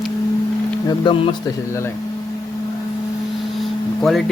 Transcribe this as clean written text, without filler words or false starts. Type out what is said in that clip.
एकदम मस्त शिजलेला आहे. क्वालिटी.